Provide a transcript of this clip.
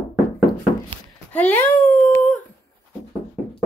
Hello?